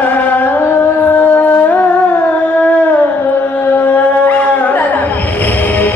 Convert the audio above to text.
দাদা।